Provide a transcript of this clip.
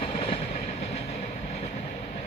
(no speech)